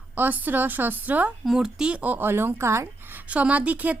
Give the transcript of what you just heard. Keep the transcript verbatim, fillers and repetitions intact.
অস্ত্র শস্ত্র, মূর্তি ও অলঙ্কার, সমাধিক্ষেত্র।